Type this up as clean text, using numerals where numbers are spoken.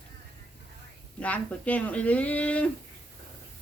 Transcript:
ร้านก็เก่งอีหลี